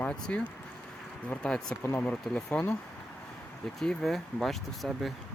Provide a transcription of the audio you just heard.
Звертайтеся по номеру телефону, який ви бачите в себе.